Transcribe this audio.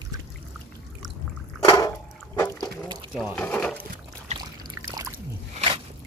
โอ้ จ่อ